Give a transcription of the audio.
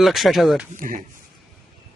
লাখ 60,000। হ্যাঁ।